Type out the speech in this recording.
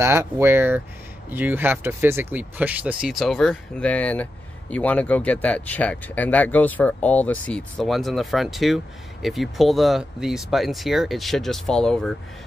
That where you have to physically push the seats over, then you want to go get that checked. And that goes for all the seats, the ones in the front too. If you pull these buttons here, it should just fall over.